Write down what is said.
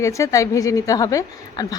গেছে, তাই ভেজে নিতে হবে। আর।